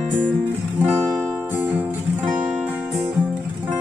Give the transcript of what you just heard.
(no speech)